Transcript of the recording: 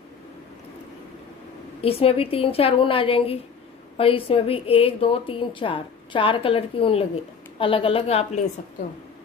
इसमें भी 3-4 ऊन आ जाएंगी और इसमें भी 1 2 3 4, 4 कलर की ऊन लगे, अलग अलग आप ले सकते हो।